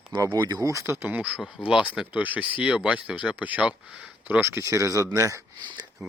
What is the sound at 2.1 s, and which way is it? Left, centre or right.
Speech, centre.